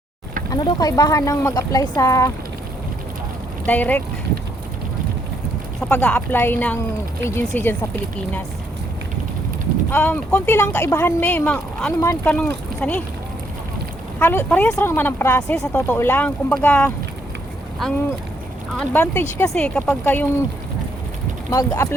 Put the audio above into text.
Ano daw kaibahan ng mag-apply sa direct sa pag-a-apply ng agency dyan sa Pilipinas? Konti lang kaibahan may, ano man kanang sani? Halo, parehas lang naman ang process sa totoo lang. Kumbaga, ang advantage kasi kapag kayong mag-apply.